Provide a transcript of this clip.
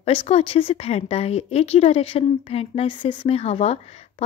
और इसको अच्छे से फेंटना है, एक ही डायरेक्शन में फेंटना है, इससे इसमें हवा।